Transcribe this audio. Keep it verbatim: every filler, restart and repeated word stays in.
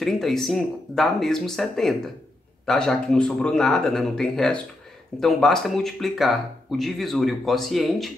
trinta e cinco dá mesmo setenta, tá? Já que não sobrou nada, né? Não tem resto. Então, basta multiplicar o divisor e o quociente.